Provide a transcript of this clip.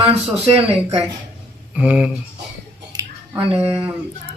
માણસો છે નહીં કાંઈ. અને.